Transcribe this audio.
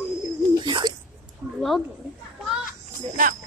Vlogging. No.